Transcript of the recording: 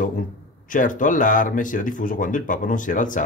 Un certo allarme si era diffuso quando il Papa non si era alzato.